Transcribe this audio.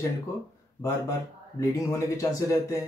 Patient को बार बार bleeding होने के चांसेस रहते हैं।